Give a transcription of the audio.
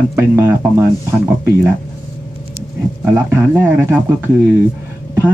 มันเป็นมาประมาณพันกว่าปีแล้ว หลักฐานแรกนะครับก็คือภา